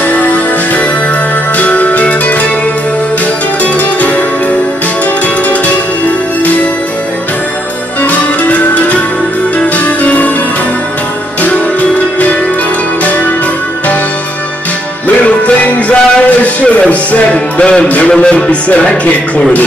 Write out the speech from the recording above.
Little things I should have said and done. Never let it be said I can't clear this.